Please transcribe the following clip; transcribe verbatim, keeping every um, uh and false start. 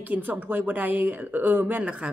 กินสองถ้วยบ่ได้เออแม่นล่ะค่ะ